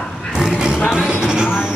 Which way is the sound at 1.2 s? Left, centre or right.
Centre.